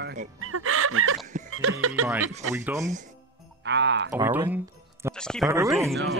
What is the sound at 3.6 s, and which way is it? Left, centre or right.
Speech, right.